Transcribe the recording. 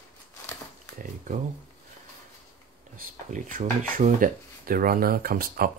There you go. Just pull it through. Make sure that the runner comes out.